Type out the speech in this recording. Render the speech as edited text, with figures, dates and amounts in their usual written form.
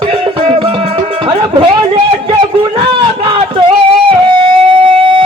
अरे भोलेचे गुण गातो.